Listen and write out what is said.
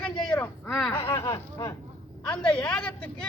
செய்யறோம். அந்த யாகத்துக்கு.